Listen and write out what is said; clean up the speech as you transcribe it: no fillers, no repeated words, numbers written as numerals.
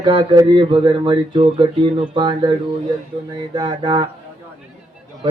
का करी बगर मरी चौकटीनु पांदडू येलतो नाही दादा.